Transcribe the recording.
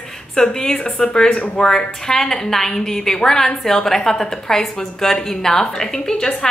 So these slippers were $10.90. They weren't on sale, but I thought that the price was good enough. I think they just had